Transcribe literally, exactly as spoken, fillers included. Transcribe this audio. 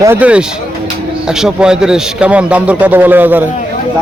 পঁয়ত্রিশ, একশো পঁয়ত্রিশ। কেমন দাম দর কত বলে বাজারে?